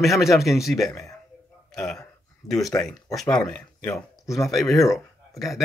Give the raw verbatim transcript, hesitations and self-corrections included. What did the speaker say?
Mean, how many times can you see Batman uh, do his thing? Or Spider-Man, you know, who's my favorite hero? But God.